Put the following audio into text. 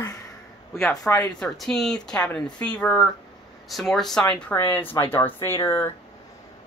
We got Friday the 13th, Cabin in the Fever, some more signed prints, my Darth Vader.